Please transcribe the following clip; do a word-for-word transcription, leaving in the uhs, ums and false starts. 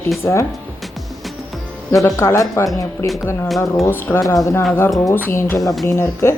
இதோட கலர் பாருங்கள் எப்படி இருக்குது, நல்லா ரோஸ் கலர். அதனால தான் ரோஸ் ஏஞ்சல் அப்படின்னு இருக்குது.